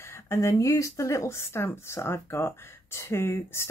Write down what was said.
And then used the little stamps that I've got to